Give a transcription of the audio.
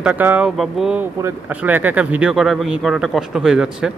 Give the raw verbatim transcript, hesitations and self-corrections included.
তাকাও বাবু উপরে। আসলে একা একা ভিডিও করা এবং ই করাটা কষ্ট হয়ে যাচ্ছে।